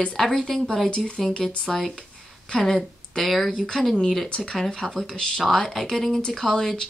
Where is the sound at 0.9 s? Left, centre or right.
Left.